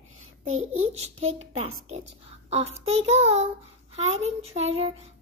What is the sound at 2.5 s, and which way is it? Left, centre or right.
A child's voice, right.